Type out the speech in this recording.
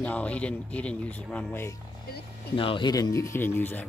No, he didn't. He didn't use the runway. No, he didn't. He didn't use that.